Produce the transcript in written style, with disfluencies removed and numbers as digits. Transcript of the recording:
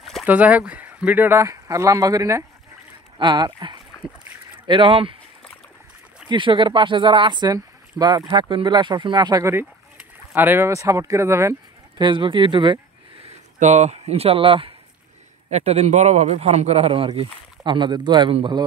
তো যাই হোক, ভিডিওটা আর লম্বা করি না। আর এরকম কৃষকের পাশে যারা আছেন বা থাকবেন বলে সবসময় আশা করি, আর এইভাবে সাপোর্ট করে যাবেন ফেসবুক ইউটিউবে। তো ইনশাল্লাহ একটা দিন বড়োভাবে ফার্ম করা হারম আর কি, আপনাদের দোয়া এবং ভালো।